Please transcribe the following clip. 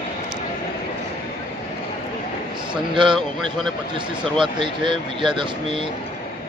સંઘ 1925થી શરૂઆત થઈ છે. વિજયાદશમી.